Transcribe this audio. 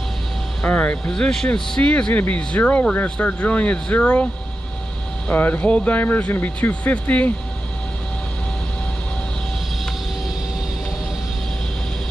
All right, position C is going to be 0. We're going to start drilling at 0. The hole diameter is going to be 250.